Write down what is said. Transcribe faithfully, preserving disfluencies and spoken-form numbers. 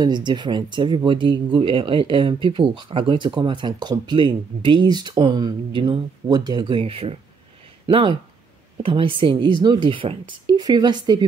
Is different. Everybody go, uh, uh, um, people are going to come out and complain based on you know what they're going through. Now, what am I saying? It's no different. If Rivers State.